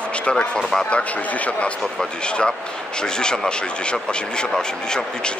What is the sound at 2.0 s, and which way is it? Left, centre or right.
Speech, centre.